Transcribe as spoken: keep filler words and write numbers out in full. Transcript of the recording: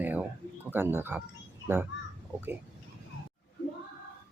แล้วก็กันนะครับ นะ โอเค